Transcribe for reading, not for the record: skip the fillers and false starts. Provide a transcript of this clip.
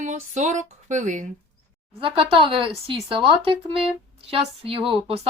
40 хвилин. Закатали свій салатик ми. Зараз його поставимо.